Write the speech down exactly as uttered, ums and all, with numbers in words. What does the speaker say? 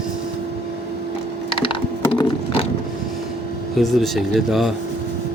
Hızlı bir şekilde daha.